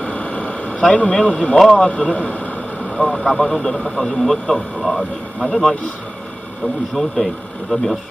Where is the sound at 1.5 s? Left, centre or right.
Centre.